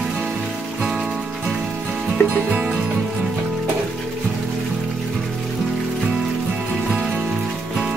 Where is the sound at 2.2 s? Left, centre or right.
Left.